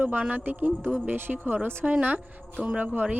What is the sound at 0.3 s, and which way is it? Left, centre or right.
Speech, right.